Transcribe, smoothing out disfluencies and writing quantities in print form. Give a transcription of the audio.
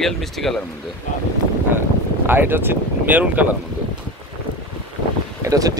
Real মিষ্টি colour মধ্যে। হ্যাঁ, আর এটা হচ্ছে মেরুন কালার মধ্যে। এটা হচ্ছে।